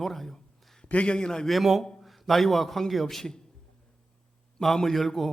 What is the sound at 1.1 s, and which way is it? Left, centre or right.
Speech, centre.